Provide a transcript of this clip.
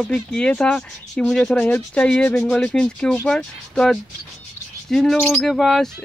Topic ये था कि मुझे थोड़ा हेल्प चाहिए बंगाली फिंच के ऊपर। तो जिन लोगों के पास